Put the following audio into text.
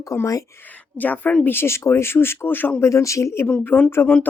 কমায়। জাফরান বিশেষ করে শুষ্ক, সংবেদনশীল এবং ব্রণপ্রবণ।